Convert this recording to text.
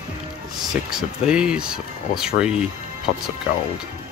Six of these or three pots of gold.